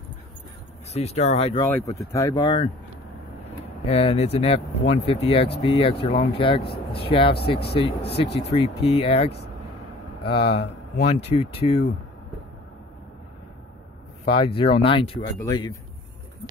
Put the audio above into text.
C-Star hydraulic with the tie bar, and it's an F-150 XB extra long shaft 63PX 1225092, I believe.